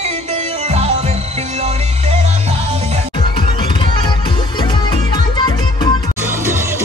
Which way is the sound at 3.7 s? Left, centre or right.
Centre.